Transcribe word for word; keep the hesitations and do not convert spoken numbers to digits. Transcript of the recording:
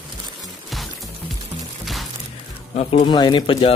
Maklumlah ini perjalanan.